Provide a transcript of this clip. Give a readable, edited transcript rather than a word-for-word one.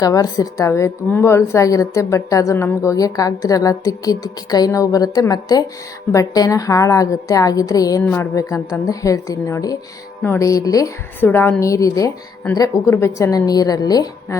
Covers ಇರ್ತವೆ, ತುಂಬ ಹೊಲಸಾಗಿರುತ್ತೆ. But ಅದು ನಮ್ಗೆ ಒಗೆಯೋಕ್ಕಾಗ್ತಿರಲ್ಲ, ತಿಕ್ಕಿ ತಿಕ್ಕಿ ಕೈ ನೋವು ಬರುತ್ತೆ ಮತ್ತು ಬಟ್ಟೆನ ಹಾಳಾಗುತ್ತೆ. ಆಗಿದ್ರೆ ಏನು ಮಾಡಬೇಕಂತಂದು ಹೇಳ್ತೀನಿ ನೋಡಿ. ನೋಡಿ, ಇಲ್ಲಿ ಸುಡೋ ನೀರಿದೆ, ಅಂದರೆ ಉಗುರು ಬೆಚ್ಚನೆ ನೀರಲ್ಲಿ.